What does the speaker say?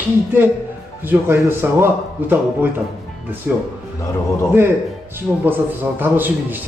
聞いて藤岡弘、さんは歌を覚えたんですよ。なるほど。で、子門真人さんを楽しみにして。